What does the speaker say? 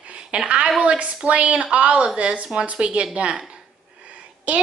And I will explain all of this once we get done.